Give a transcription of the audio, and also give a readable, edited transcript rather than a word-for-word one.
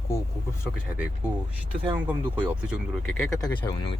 고급스럽게 잘 돼 있고 시트 사용감도 거의 없을 정도로 이렇게 깨끗하게 잘 운영이.